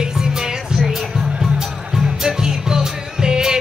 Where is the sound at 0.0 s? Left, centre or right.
Centre.